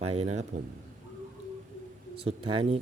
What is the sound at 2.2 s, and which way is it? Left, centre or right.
Speech, right.